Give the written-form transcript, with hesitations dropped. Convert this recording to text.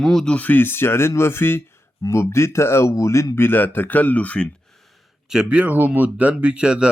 Mudu fi si'rin ve fi mubdi teevvulin bila tekellufin. Kebi'hu mudden bikeza.